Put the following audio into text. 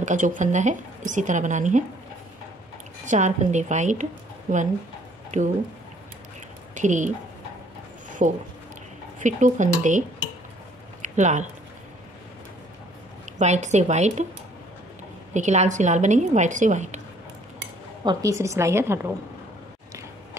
का जो फंदा है इसी तरह बनानी है। 4 फंदे वाइट, 1 2 3 4, फिर 2 फंदे लाल, वाइट से वाइट, देखिए लाल से लाल बनेंगे, वाइट से वाइट, और तीसरी सिलाई है थर्ड रो।